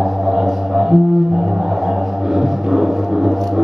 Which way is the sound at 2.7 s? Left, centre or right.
Centre.